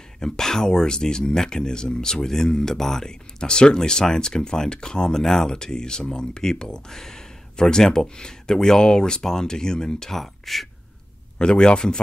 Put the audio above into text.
empowers these mechanisms within the body. Now, certainly science can find commonalities among people. For example, that we all respond to human touch, or that we often find